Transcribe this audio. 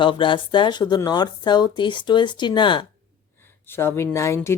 সব রাস্তা শুধু north south east ওয়েস্টই না, সবই 90।